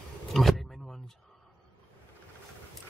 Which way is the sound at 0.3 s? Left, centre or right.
Centre.